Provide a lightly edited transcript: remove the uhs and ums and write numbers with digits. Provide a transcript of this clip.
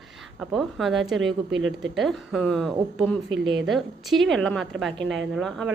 അപ്പോൾ അത് ആ ചെറിയ കുപ്പിയിലെടുത്തിട്ട് ഉപ്പും ഫില്ല് ചെയ്ത് ഇച്ചിരി വെള്ളം മാത്രമേ ബാക്കിയുണ്ടായിരുന്നുള്ളൂ. ആ.